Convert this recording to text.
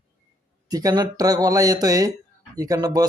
तिकडनं ट्रकवाला येतोय, इकडनं बस.